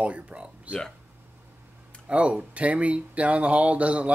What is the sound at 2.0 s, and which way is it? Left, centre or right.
Speech, right.